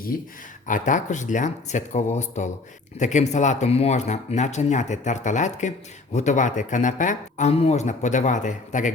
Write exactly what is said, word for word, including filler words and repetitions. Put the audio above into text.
А також для святкового столу. Таким салатом можна начиняти тарталетки, готувати канапе, а можна подавати так, як